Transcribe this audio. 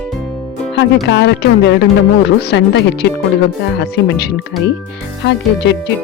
ಹಾಗೆ ಖಾರಕ್ಕೆ ಒಂದು 2ರಿಂದ 3 ಸಣ್ಣದಾಗಿ ಹೆಚ್ಚಿಟ್ಕೊಂಡಿರುವಂಥ ಹಸಿ ಮೆಣಸಿನ್ಕಾಯಿ, ಹಾಗೆ ಜಜ್ಜಿ.